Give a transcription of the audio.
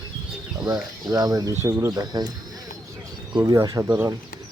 আমরা গ্রামের দৃশ্যগুলো দেখাই, খুবই অসাধারণ।